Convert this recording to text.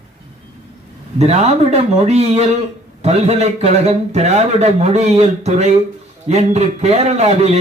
திராவிட மொழியியல் பல்கலைக்கழகம், திராவிட மொழியியல் துறை என்று கேரளாவிலே.